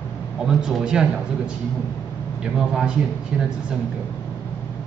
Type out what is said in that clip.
我们左下角这个积木有没有发现现在只剩一个？